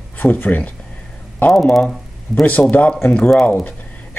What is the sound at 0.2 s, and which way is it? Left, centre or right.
Speech, left.